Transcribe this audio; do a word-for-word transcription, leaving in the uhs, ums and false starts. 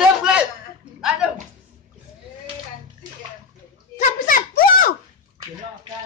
Sapu-sapu.